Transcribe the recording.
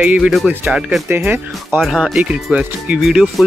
ये वीडियो को स्टार्ट करते हैं। और हाँ, एक रिक्वेस्ट कि वीडियो फुल।